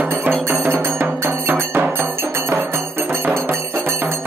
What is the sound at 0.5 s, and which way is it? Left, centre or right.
Music, right.